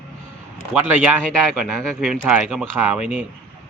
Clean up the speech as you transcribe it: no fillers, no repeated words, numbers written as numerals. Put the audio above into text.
วัดระยะให้ได้ก่อนนะ ก็เคเบิล tie ก็มาคาไว้นี่